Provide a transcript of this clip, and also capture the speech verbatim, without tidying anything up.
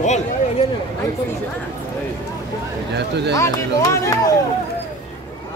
Ya esto es de, de los últimos.